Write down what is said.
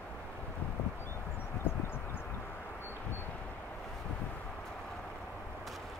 (no speech)